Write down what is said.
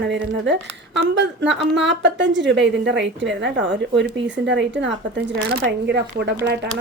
വരുന്നത്. 45 രൂപ ഇതിന്റെ റേറ്റ് വരുന്നത് കേട്ടോ. ഒരു പീസിന്റെ റേറ്റ് 45 രൂപയാണ്. ഭയങ്കര അഫോർഡബിളായിട്ടാണ്.